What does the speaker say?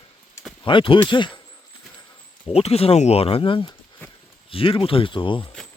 아니 도대체 어떻게 살아온 거야? 난 이해를 못하겠어.